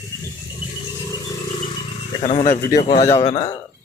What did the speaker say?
এখানে মনে হয় ভিডিও করা যাবে না।